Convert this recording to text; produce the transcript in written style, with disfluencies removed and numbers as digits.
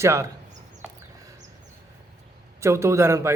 4. चौथं उदाहरण.